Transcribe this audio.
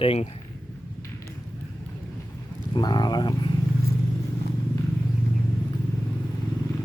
เอง มาแล้วครับ